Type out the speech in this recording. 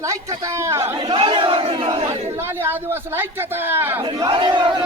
ఐక్యత! వర్ధిల్లాలి ఆదివాసుల ఐక్యత!